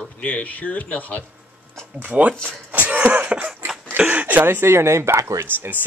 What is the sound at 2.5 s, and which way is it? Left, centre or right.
Cough, right.